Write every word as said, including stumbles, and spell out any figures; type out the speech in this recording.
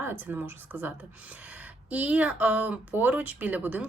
Не можу сказати. І е, поруч біля будинку.